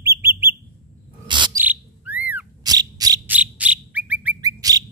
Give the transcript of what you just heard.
(no speech)